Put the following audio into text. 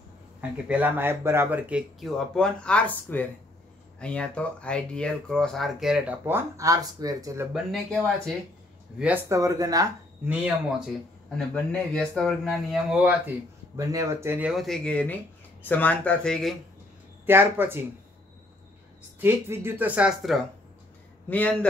કારણ કે પહેલામાં એફ બરાબર K Q upon R square, અહીંયા તો IDL cross R caret upon R square છે. એટલે બંને કેવા છે? વ્યસ્ત વર્ગના નિયમો છે. અને બંને વ્યસ્ત વર્ગના નિયમ હોવાથી બંને વચ્ચેની એવું થઈ ગઈ, એની સમાનતા થઈ ગઈ. ત્યાર પછી સ્થિત વિદ્યુત શાસ્ત્રની અંદર.